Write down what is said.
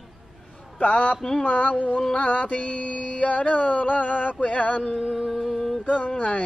Cặp ma un thì đơ la quyện cương.